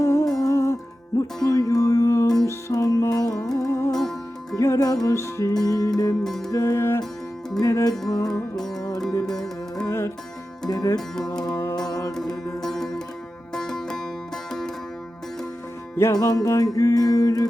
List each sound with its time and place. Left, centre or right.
0.0 s music: left
1.5 s music: left
4.8 s music: left
5.1 s music: left
5.6 s music: left
6.2 s music: centre
6.5 s music: left
7.9 s music: left
9.8 s music: left
10.7 s music: left
12.6 s music: centre
16.1 s music: left